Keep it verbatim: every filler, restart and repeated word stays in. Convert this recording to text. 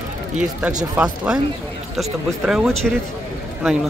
Есть также fast line, то, что быстрая очередь. Она немножко